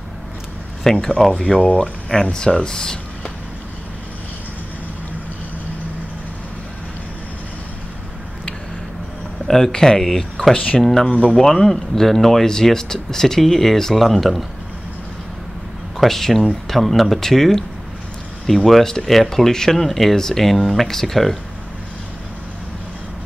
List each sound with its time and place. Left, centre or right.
0.9 s speech: centre
9.5 s speech: centre
10.5 s speech: left
10.8 s speech: centre
16.0 s speech: centre